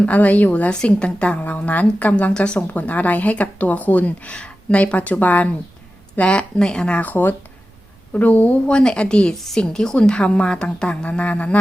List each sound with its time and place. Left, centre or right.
0.0 s a woman's voice: left
7.0 s a woman's voice: left; by 9.3 s centre
9.3 s a woman's voice: centre; by 11.6 s left